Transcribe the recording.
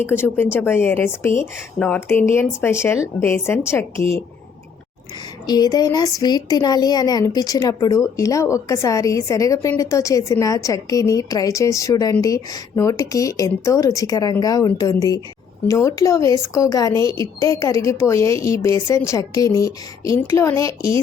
మీకు చూపించబోయే recipe north Indian special besan chakki. ఏదైనా స్వీట్ తినాలి అని అనిపించినప్పుడు ఇలా ఒక్కసారి శనగపిండితో చేసిన చక్కీని ట్రై చేసి చూడండి. నోటికి ఎంతో రుచికరంగా ఉంటుంది. నోట్లో వేసుకోగానే ఇట్టే కరిగిపోయే ఈ బేసన్ చక్కీని ఇంట్లోనే.